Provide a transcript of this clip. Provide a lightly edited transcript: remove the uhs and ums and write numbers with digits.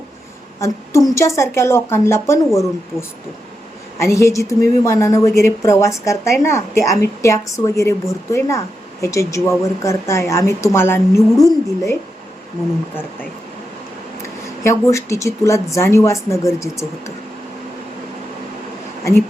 आणि तुमच्यासारख्या लोकांना पण वरून पोचतो. आणि हे जी तुम्ही विमानानं वगैरे प्रवास करताय ना, ते आम्ही टॅक्स वगैरे भरतोय ना, ह्याच्या जीवावर करताय. आम्ही तुम्हाला निवडून दिलंय म्हणून करताय. ह्या गोष्टीची तुला जाणीव असणं गरजेचं होतं. आणि.